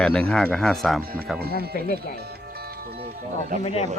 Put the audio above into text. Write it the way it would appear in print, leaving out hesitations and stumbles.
815กับ53นะครับผม นั่นเป็นเลขใหญ่ ออกนี่ไม่ได้